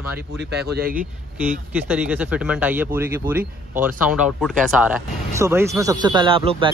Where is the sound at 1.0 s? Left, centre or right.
Centre.